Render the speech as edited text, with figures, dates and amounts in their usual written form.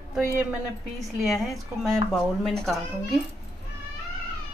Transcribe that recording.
तो ये मैंने पीस लिया है, इसको मैं बाउल में निकाल दूँगी।